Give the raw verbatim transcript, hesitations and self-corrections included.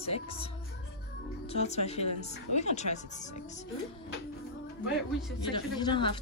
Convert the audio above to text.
Six. To hurt my feelings. But we can try six six. Where, which You don't, you don't have.